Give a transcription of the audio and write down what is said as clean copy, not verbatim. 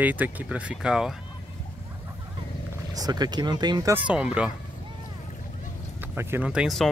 Feito aqui pra ficar, ó. Só que aqui não tem muita sombra, ó. Aqui não tem sombra.